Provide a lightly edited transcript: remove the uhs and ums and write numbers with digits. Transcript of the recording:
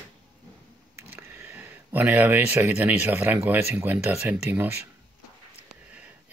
Bueno, ya veis, aquí tenéis a Franco, 50 céntimos.